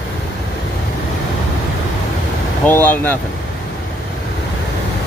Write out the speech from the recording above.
A whole lot of nothing.